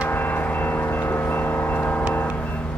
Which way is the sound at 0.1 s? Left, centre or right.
Left.